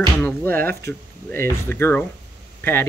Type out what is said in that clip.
On the left is the girl, Patty.